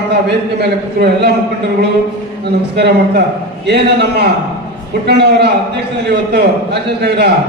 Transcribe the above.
ವೇದಿಕೆ ಮೇಲೆ ಕೂತಿರುವ ಎಲ್ಲ ಮುಖಂಡರುಗಳು ನಾನು ನಮಸ್ಕಾರ ಮಾಡ್ತಾ, ಏನು ನಮ್ಮ ಪುಟ್ಟಣ್ಣವರ ಅಧ್ಯಕ್ಷದಲ್ಲಿ ಇವತ್ತು ರಾಜಾಜಿನಗರ.